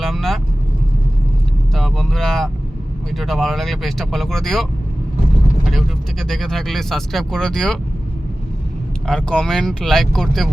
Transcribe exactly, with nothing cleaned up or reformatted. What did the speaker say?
না। তা বন্ধুরা, ভিডিওটা ভালো লাগলে পেজটা ফলো করে দিও, আর ইউটিউব থেকে দেখে থাকলে সাবস্ক্রাইব করে দিও, আর কমেন্ট লাইক করতে।